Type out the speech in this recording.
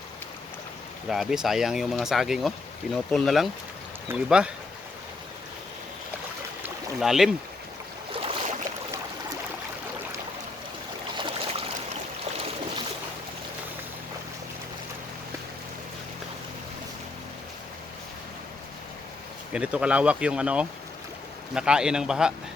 Grabe, sayang yung mga saging oh. Pinutol na lang yung iba. Ang lalim. Ganito kalawak yung ano oh, nakain ng baha.